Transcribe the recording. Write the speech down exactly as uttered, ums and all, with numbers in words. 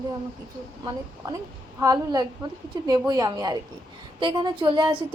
আমার কিছু মানে অনেক ভালো লাগবে, মানে কিছু নেবই আমি আর কি। তো এখানে চলে আসি।